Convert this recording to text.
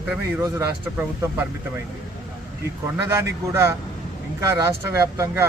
మాత్రమే ఈరోజు రాష్ట్ర ప్రభుత్వం పరిమితమైంది. ఈ కొన్నదానికి కూడా ఇంకా రాష్ట్ర వ్యాప్తంగా.